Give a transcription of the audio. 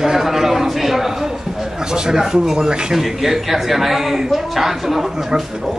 Asociar el fútbol con la gente. ¿Qué hacían ahí? Chancho, ¿no? Aparte.